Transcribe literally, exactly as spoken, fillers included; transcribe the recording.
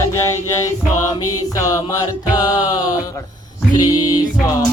Jai Jai Swami Samarth. Shri Swami.